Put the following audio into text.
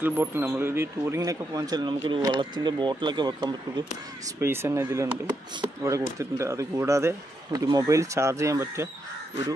ബോട്ടിൽ നമ്മളൊരു ടൂറിങ്ങിനൊക്കെ പോകാൻ വെച്ചാൽ നമുക്കൊരു വെള്ളത്തിന്റെ ബോട്ടിലൊക്കെ വെക്കാൻ പറ്റിയൊരു സ്പേസ് തന്നെ ഇതിലുണ്ട്, ഇവിടെ കൊടുത്തിട്ടുണ്ട്. അതുകൂടാതെ ഒരു മൊബൈൽ ചാർജ് ചെയ്യാൻ പറ്റിയ ഒരു